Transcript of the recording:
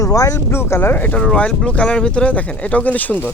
Royal blue colour, এটা royal blue কালারের ভিতরে দেখেন, এটাও কিন্তু সুন্দর।